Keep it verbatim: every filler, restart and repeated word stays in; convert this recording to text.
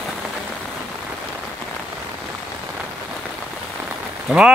Come on.